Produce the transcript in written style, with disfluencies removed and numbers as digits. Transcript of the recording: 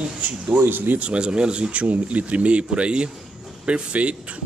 22 litros mais ou menos, 21 litros e meio por aí. Perfeito.